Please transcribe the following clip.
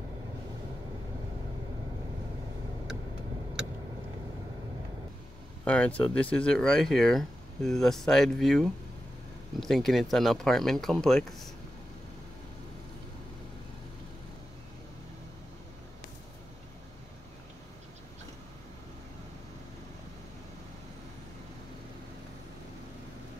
Alright, so this is it right here. This is a side view. I'm thinking it's an apartment complex.